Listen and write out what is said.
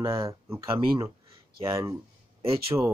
un camino que han hecho.